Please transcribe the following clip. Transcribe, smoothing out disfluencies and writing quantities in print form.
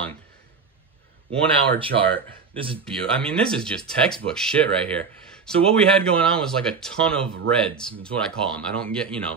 1 hour chart. This is beautiful. I mean, this is just textbook shit right here. So what we had going on was like a ton of reds. That's what I call them. I don't get, you know,